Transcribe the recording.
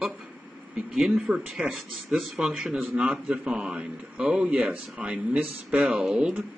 Up. Begin for tests. This function is not defined. Oh yes, I misspelled.